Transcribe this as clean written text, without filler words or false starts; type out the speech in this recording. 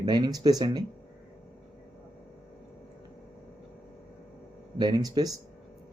Dining space అండి. Dining space.